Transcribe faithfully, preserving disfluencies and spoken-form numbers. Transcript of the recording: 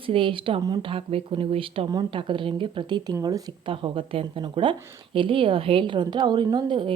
ಇದೆ, ಎಷ್ಟು ಅಮೌಂಟ್ ಹಾಕಬೇಕು ನೀವು, ಎಷ್ಟು ಅಮೌಂಟ್ ಹಾಕಿದ್ರೆ ನಿಮಗೆ ಪ್ರತಿ ತಿಂಗಳು ಸಿಗ್ತಾ ಹೋಗುತ್ತೆ ಅಂತಲೂ ಕೂಡ ಇಲ್ಲಿ ಹೇಳಿದ್ರು. ಅಂದರೆ ಅವರು ಇನ್ನೊಂದು.